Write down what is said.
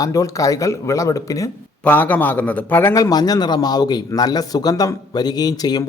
ആൻഡോൾ കായ്കൾ വിളവെടുപ്പിന് പാകമാകുന്നത്. പഴങ്ങൾ മഞ്ഞ നിറമാവുകയും നല്ല സുഗന്ധം വരികയും ചെയ്യുമ്പോൾ.